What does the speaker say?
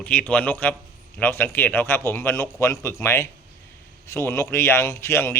ที่ตัวนกครับ เราสังเกตเอาครับผมว่านกควรฝึกไหม สู้นกหรือยังเชื่อง